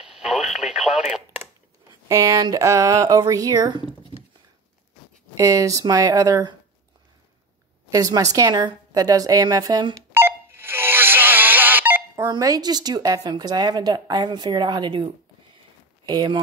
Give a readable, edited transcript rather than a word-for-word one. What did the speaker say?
Mostly cloudy. And over here is my scanner that does AM FM. Or may just do FM because I haven't figured out how to do AM.